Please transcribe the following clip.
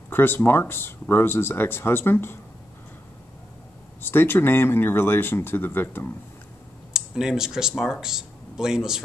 Chris Marks, Rose's ex-husband. State your name and your relation to the victim. My name is Chris Marks. Blaine was